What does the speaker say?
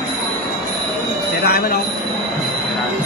เสียดายไหมน้อง